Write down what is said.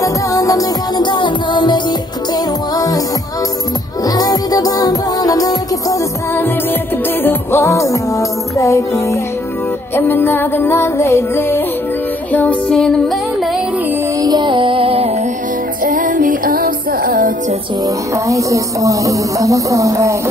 남들과는 달라 너. Maybe you could be the one. 날 믿어봐 한번. I'm not looking for the sign. Maybe I could be the one. Oh baby, 예민하대 나 lately. 너 없이는 매일매일이 yeah. 재미없어 어쩌지. I just want you, call my phone right.